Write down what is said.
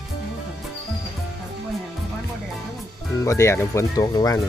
บ่แห้งมันบ่แดด มันบ่แดด ฝนตกหรือว่านี่